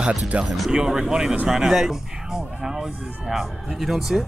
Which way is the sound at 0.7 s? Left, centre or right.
Centre.